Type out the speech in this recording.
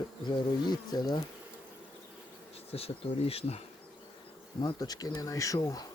Вже роїться, да? Чи це ще торішна? Маточки не знайшов.